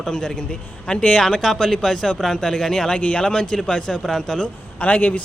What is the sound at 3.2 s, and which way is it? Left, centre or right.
Speech, centre.